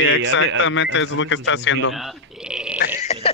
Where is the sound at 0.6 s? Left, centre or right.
Left.